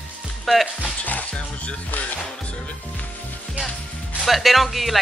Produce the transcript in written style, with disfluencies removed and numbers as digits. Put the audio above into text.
But Free chicken sandwich just for doing a survey? Yeah, but they don't give you